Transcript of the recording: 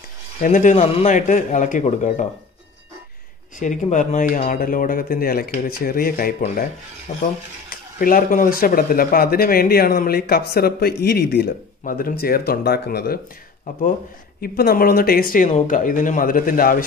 എന്നിട്ട് നന്നായിട്ട് ഇളക്കി കൊടുക്കുക കേട്ടോ. ശരിക്കും പറഞ്ഞാൽ ഈ ആടലോടകത്തിൻ്റെ ഇലയ്ക്ക് ഒരു ചെറിയ കയ്പുണ്ട്. അപ്പം പിള്ളേർക്കൊന്നും അത് ഇഷ്ടപ്പെടത്തില്ല. അപ്പം അതിന് വേണ്ടിയാണ് നമ്മൾ ഈ കഫ് സിറപ്പ് ഈ രീതിയിൽ മധുരം ചേർത്തുണ്ടാക്കുന്നത്. അപ്പോൾ ഇപ്പം നമ്മളൊന്ന് ടേസ്റ്റ് ചെയ്ത് നോക്കുക, ഇതിന് മധുരത്തിൻ്റെ ആവശ്യം.